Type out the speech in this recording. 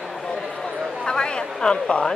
How are you? I'm fine.